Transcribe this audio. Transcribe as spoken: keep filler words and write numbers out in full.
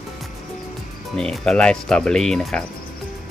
นี่ก็ไร่สตรอเบอรี่นะครับ